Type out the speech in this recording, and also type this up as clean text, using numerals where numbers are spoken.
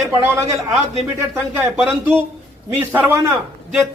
पडावं लागेल. आज लिमिटेड संख्या आहे, परंतु मी सर्वांना जे